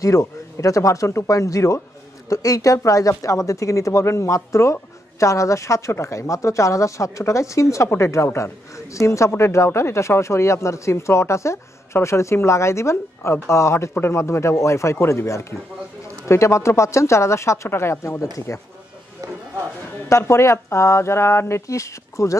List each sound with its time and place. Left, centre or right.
0.0 s speech: left
20.1 s speech: left